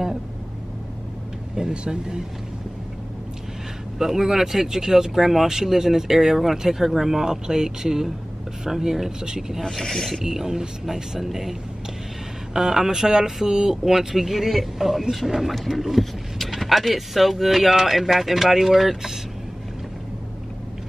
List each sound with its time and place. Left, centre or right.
1.5 s speech: right
4.0 s speech: centre
9.6 s speech: centre
10.2 s speech: centre
10.9 s speech: centre
12.5 s speech: centre
15.5 s speech: centre
16.0 s a sound: centre
16.5 s speech: centre